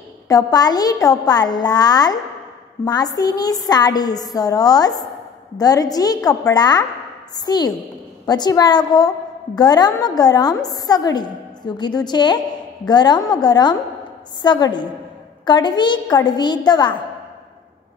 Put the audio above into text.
ટપાલી ટપાલ લાલ, માસીની સાડી સરસ, દરજી કપડાં સીવ. પછી બાળકો, ગરમ ગરમ સગડી. શું કીધું છે? ગરમ ગરમ સગડી. કડવી કડવી દવા.